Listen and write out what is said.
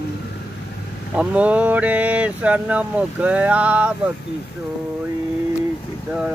अमोरे सन्मुख आवकी सोई।